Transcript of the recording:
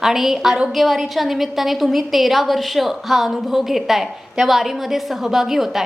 आणि आरोग्यवारीच्या निमित्ताने तुम्ही 13 वर्ष हा अनुभव घेताय, त्या वारीमध्ये सहभागी होताय.